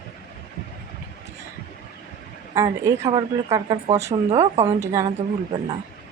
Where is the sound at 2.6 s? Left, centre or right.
Centre.